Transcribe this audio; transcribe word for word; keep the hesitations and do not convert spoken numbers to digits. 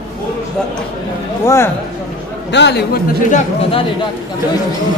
وای. دالې ورته ډک کړه، دالې ډک کړه.